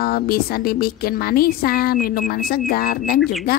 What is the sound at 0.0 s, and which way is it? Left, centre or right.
Speech, left.